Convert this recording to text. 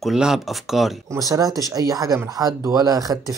كلها بأفكاري، وما سرقتش أي حاجة من حد ولا خدت.